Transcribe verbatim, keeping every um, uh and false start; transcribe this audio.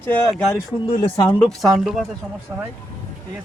গাড়ি সুন্দর হলে সানরুফ সানরুফ আছে, সমস্যা নাই, ঠিক আছে।